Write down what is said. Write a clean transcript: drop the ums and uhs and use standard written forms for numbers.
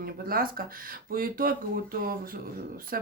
Будь ласка, по итогу то все.